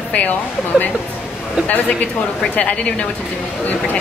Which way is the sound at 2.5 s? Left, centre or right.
Left.